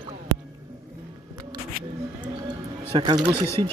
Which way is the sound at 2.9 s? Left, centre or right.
Centre.